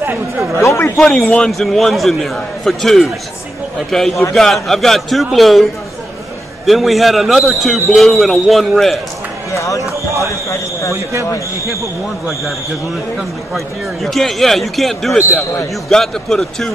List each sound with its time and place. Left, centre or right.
0.6 s speech: left
0.9 s a man's voice: centre
9.5 s speech: left
14.0 s a man's voice: centre